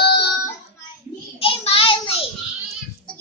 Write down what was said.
Hey, Miley.